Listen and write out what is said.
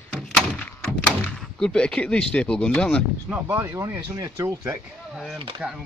Good bit of kit, these staple guns, aren't they? It's not bad, it's only a Tooltech. Can't remember.